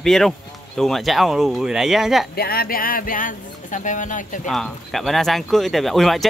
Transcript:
Pi tu. Tu Mak Cak tu, layan Cak. Biar sampai mana kita biar. Ha, kat mana sangkut kita biar. Ui, Mak Cak.